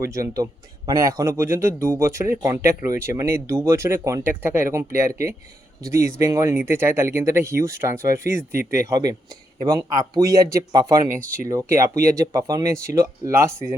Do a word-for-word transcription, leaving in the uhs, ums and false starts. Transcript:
পর্যন্ত, মানে এখনও পর্যন্ত দু বছরের কন্ট্রাক্ট রয়েছে। মানে দু বছরের কন্ট্রাক্ট থাকা এরকম প্লেয়ারকে যদি ইস্টবেঙ্গল নিতে চায়, তাহলে কিন্তু একটা হিউজ ট্রান্সফার ফিস দিতে হবে। এবং আপুইয়ার যে পারফরমেন্স ছিল, ওকে, আপুইয়ার যে পারফরমেন্স ছিল লাস্ট সিজন।